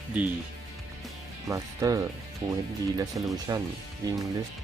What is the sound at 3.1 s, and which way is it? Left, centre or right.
Speech, centre.